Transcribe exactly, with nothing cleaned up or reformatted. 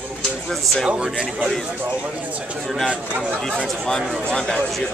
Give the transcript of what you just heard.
He doesn't say a word to anybody. If you're not one of the defensive linemen or linebackers, you have